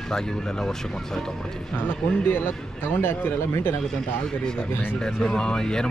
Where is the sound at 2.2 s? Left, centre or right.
Left.